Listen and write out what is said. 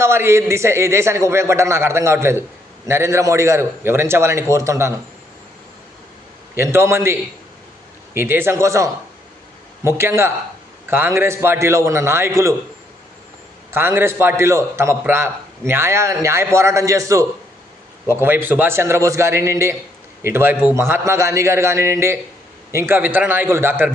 వారు ఏ దేశానికి ఉపయోగపడ్డారో నాకు అర్థం కావట్లేదు. నరేంద్ర మోడీ గారు వివరించవాలని కోరుతుంటాను. ఎంతోమంది ఈ దేశం కోసం, ముఖ్యంగా కాంగ్రెస్ పార్టీలో ఉన్న నాయకులు కాంగ్రెస్ పార్టీలో తమ న్యాయ పోరాటం చేస్తూ ఒకవైపు సుభాష్ చంద్రబోస్ గారినివ్వండి, ఇటువైపు మహాత్మా గాంధీ గారు కానివ్వండి, ఇంకా ఇతర నాయకులు డాక్టర్.